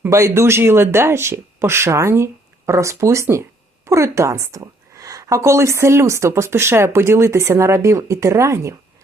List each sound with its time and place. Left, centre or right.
0.1 s a woman's voice: right